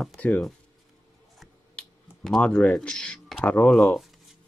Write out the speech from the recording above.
Up to Modric, Parolo.